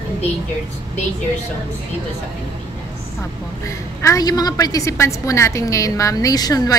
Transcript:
Endangered danger zones dito sa Pilipinas. Opo. Yung mga participants po natin ngayon, ma'am, nationwide.